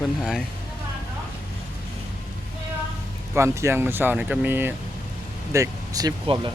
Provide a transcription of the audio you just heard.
พิ่นหาย ก่อนเที่ยงมื้อเช้านี่ก็มีเด็ก 10 ขวบแล้ว